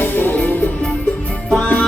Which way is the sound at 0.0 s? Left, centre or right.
Left.